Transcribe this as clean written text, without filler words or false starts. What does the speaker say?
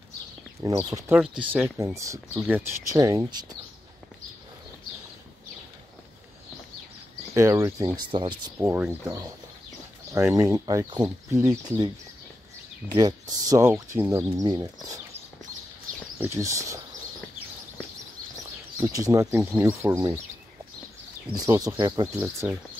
For 30 seconds to get changed, everything starts pouring down. I mean, I completely get soaked in a minute, which is nothing new for me. This also happened, let's say,